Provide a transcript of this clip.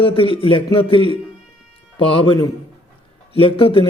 ലഗ്നത്തിൽ പാപനും ലഗ്നത്തിന്